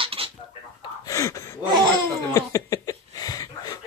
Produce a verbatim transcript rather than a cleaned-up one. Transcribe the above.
は今使ってます。